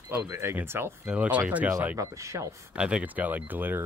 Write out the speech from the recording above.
Oh, the egg itself? It looks like it's got like about the shelf. I think it's got like glitter.